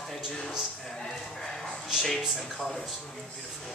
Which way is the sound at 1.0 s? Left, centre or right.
Centre.